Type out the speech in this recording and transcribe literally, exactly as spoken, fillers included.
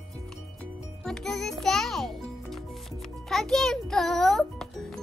What does it say? Pumpkin Bow.